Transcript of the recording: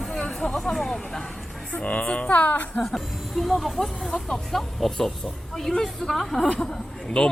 저거 사 먹어보자. 아. 스타. 붕어 먹고 싶은 것도 없어? 없어, 없어. 아, 이럴 수가. 너.